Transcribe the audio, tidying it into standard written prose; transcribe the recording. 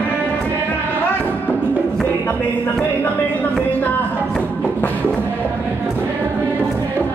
Mena, mena, mena, mena, mena.